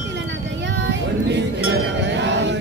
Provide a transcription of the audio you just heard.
திலநகையாய்.